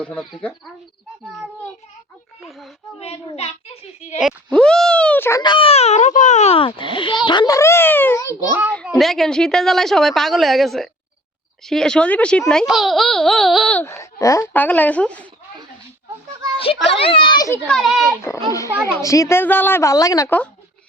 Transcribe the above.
ঠান্ডা আরাফাত, ঠান্ডা রে। দেখেন শীতের জ্বালায় সবাই পাগল হয়ে গেছে। সজীবের শীত নাই? হ্যাঁ, পাগল হয়ে গেছে। শীতের জ্বালায় ভাল লাগে না কো।